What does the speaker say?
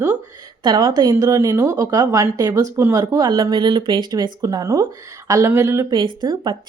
తర్వాత ఇందులో నేను ఒక 1 టేబుల్ స్పూన్ వరకు అల్లం వెల్లుల్లి పేస్ట్ వేసుకున్నాను. అల్లం వెల్లుల్లి పేస్ట్ పచ్చి